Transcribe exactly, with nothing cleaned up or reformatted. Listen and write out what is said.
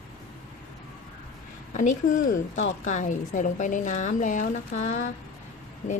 อันนี้คือตอกไก่ใส่ลงไปในน้ำแล้วนะคะ ใน